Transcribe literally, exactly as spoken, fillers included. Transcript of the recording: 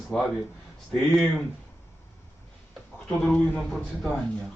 Славі, з тим, хто дарує нам процвітання.